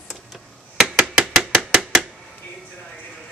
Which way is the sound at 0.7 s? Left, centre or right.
Centre.